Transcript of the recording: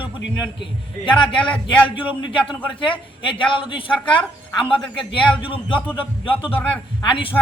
ইউনিয়নকে যারা জেল জুলুম নির্যাতন করেছে, এই জালালউদ্দিন সরকার আমাদেরকে জেল জুলুম যত যত ধরনের আইনি।